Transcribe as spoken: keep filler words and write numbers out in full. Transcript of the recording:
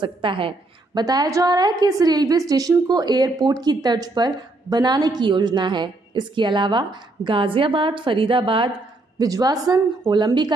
सकता है। बताया जा रहा है कि इस रेलवे स्टेशन को एयरपोर्ट की तर्ज पर बनाने की योजना है। इसके अलावा गाजियाबाद, फरीदाबाद, बिजवासन, होलंबी का।